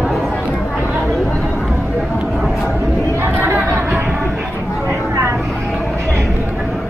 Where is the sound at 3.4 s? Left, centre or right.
Right.